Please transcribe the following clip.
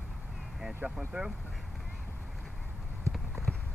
And shuffling through.